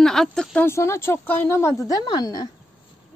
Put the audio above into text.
Attıktan sonra çok kaynamadı değil mi anne?